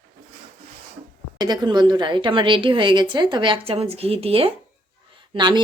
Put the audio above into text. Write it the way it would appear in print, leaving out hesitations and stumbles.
দেখুন বন্ধুরা, এটা আমার রেডি হয়ে গেছে। তবে 1 চামচ ঘি দিয়ে নামিয়ে।